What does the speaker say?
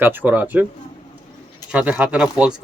কাজ করা আছে, সাথে হাতেরা ফলস।